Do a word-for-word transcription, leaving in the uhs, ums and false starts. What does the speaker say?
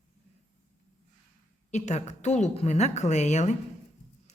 І так, тулуб ми наклеїли.